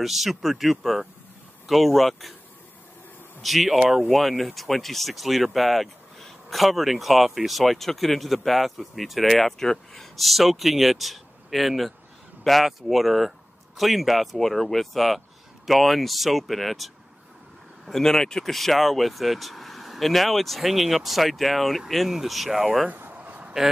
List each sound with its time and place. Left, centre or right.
0.0 s speech: centre
3.4 s speech: centre
22.9 s a sound: right